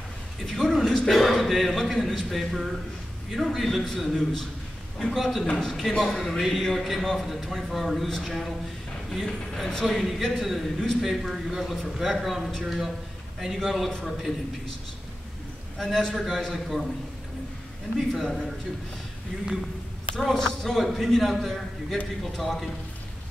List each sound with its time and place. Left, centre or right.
0.5 s a man's voice: centre
11.8 s a man's voice: centre
15.8 s a man's voice: centre
17.9 s a man's voice: centre
20.2 s a man's voice: centre